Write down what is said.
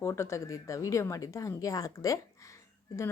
Photo ತೆಗೆದಿದ್ದ, video ಮಾಡಿದ್ದ, ಹಾಗೆ ಹಾಕಿದೆ. ಇದು.